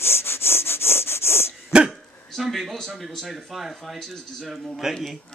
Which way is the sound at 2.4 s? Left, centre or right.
Centre.